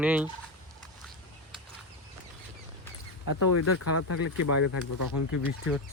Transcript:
নেই। এত ওয়েদার খারাপ থাকলে কি বাইরে থাকবে, কখন কি বৃষ্টি হচ্ছে।